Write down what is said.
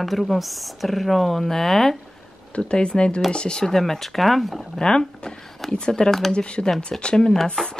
Drugą stronę. Tutaj znajduje się siódemeczka. Dobra. I co teraz będzie w siódemce? Czym nas